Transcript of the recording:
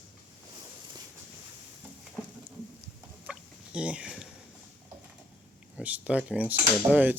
І ось так він складається.